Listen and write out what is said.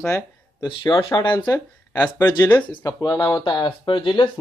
सा है? तो sure short answer Aspergillus. इसका पूरा नाम होता है एस्परजिलस।